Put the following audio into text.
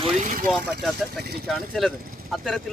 ഒഴിഞ്ഞു പോകാൻ പറ്റാത്ത ടെക്നിക്കാണ് ചിലത്. അത്തരത്തിൽ.